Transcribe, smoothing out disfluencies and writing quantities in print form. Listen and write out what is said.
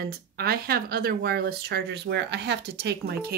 I have other wireless chargers where I have to take my